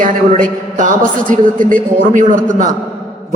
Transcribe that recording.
ആനകളുടെ താപസ ജീവിതത്തിന്റെ ഓർമ്മയുണർത്തുന്ന.